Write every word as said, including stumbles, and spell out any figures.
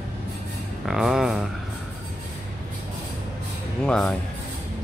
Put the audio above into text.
Đó. Đúng rồi.